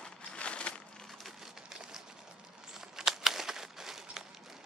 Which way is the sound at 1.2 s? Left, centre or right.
Centre.